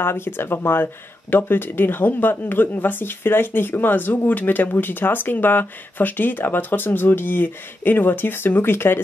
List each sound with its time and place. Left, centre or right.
0.0 s speech: left